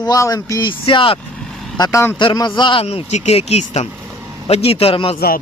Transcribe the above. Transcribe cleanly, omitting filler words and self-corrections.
Валим 50, а там тормоза, ну, тільки якісь там. Одні тормоза.